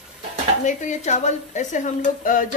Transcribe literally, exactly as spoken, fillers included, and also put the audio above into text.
नहीं तो ये चावल ऐसे हम लोग।